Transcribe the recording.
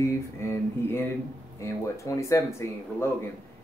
And he ended in, what, 2017 with Logan.